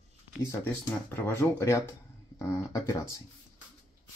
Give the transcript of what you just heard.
И, соответственно, провожу ряд операций.